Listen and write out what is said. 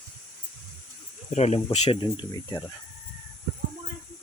Pero alam ko siya dun tumitira.